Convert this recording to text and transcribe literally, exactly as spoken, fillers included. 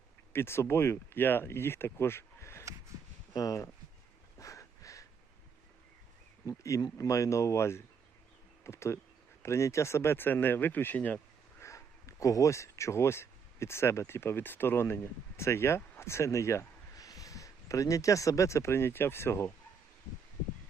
Під собою я їх також е, і маю на увазі. Тобто прийняття себе — це не виключення когось, чогось від себе, типу відсторонення. Це я, а це не я. Прийняття себе — це прийняття всього.